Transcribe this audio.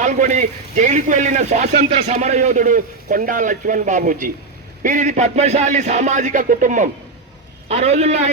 పాల్గొని జైలుకు వెళ్లిన స్వాతంత్ర సమరయోధుడు కొండా లక్ష్మణ్ బాపూజీ. వీరిది పద్మశాలి సామాజిక కుటుంబం. ఆ రోజుల్లో ఆయన